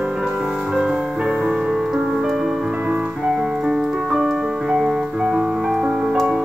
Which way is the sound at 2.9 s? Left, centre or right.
Centre.